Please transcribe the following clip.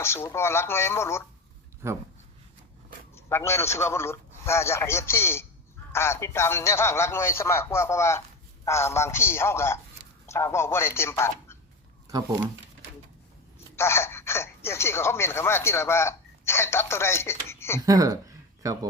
ศูนย์ เพราะว่าหลักหน่วยมันบ่หลุด ครับ หลักหน่วยรู้สึกว่าบ่หลุด อยากให้เอฟซีติดตามแนวทางหลักหน่วยซะมากกว่า เพราะว่าบางที่เฮาก็เว้าบ่ได้เต็มปาก ครับผม ถ้าเอฟซีก็คอมเมนต์เข้ามาที่ละว่า ตัดตัวใด ครับผม